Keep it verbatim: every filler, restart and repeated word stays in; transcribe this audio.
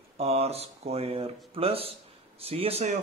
R square plus C S I of.